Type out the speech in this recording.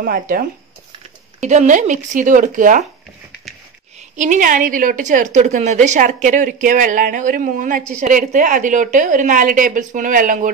മാറ്റാം. ഇതൊന്ന് മിക്സ് ചെയ്ത് കൊടുക്കുക. ഇനി ഞാൻ ഇതിലോട്ട് ചേർത്ത് കൊടുക്കുന്നത് ശർക്കര ഉരുക്കിയ വെള്ളമാണ്. ഒരു 3 അച്ച് ശർക്കര എടുത്ത് അതിലോട്ട് ഒരു 4 ടേബിൾ സ്പൂൺ വെള്ളം കൂടി.